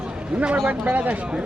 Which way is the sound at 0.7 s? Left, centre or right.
Right.